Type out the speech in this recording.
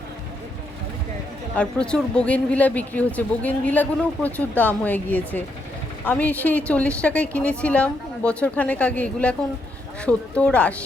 আর প্রচুর বোগেনভিলা বিক্রি হচ্ছে, বোগেনভিলাগুলোও প্রচুর দাম হয়ে গিয়েছে। আমি সেই 40 টাকায় কিনেছিলাম বছরখানেক আগে, এগুলো এখন 70-80।